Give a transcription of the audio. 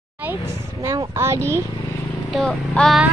मैं हूँ आदि। तो।